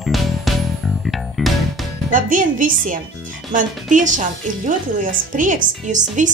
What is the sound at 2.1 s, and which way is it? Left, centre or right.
A woman's voice, right.